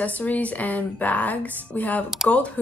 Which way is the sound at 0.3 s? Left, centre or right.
Left.